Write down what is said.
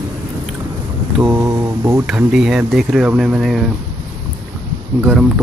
तो बहुत ठंडी है, देख रहे हो आपने, मैंने गर्म।